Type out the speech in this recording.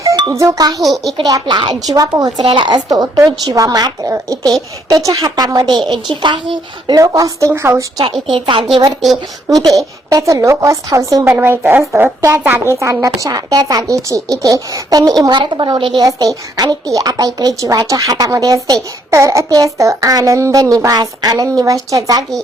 जो काही इकडे आपला जीवा पोहोचलेला असतो, तो जीवा मात्र इथे त्याच्या हातामध्ये जी काही लो कॉस्टिंग हाऊसच्या इथे जागेवरती इथे त्याचं low cost housing बनवायचं असतं, त्या जागेचा नक्षा, त्या जागेची इथे त्यांनी इमारत बनवलेली असते आणि ती आता इकडे जीवाच्या हातामध्ये असते. तर ते असतं आनंद निवास. आनंद निवासच्या जागी.